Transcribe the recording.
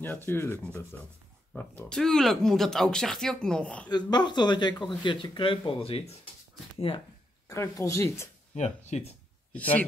Ja, tuurlijk moet dat ook. Mag toch. Tuurlijk moet dat ook, zegt hij ook nog. Het mag toch dat jij ook een keertje kreupel ziet? Ja, kreupel ziet. Ja, ziet. Ziet.